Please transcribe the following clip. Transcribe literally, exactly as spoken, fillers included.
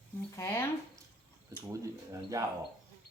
มันแข็ง ไปถูหญ้าออก